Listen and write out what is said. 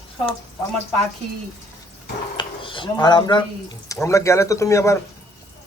সব আমার পাখি, আমার আর আমরা গেলে তো তুমি আবার।